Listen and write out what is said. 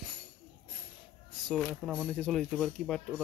So এখন আমার নিচে চলে যেতে পারি কি, বাট ওরা।